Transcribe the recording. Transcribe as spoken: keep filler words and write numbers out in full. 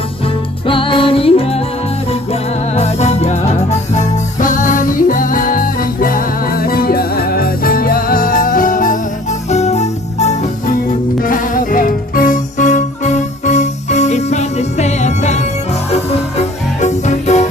Ba-di-ya-di-ya-di-ya. Ba-di-ya-di-ya-di-ya-di-ya. You have a, it's hard to say about.